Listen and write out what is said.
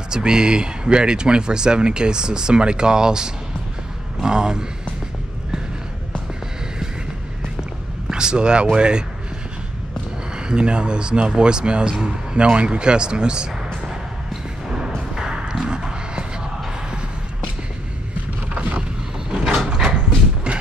To be ready 24/7 in case somebody calls. So that way, you know, there's no voicemails and no angry customers.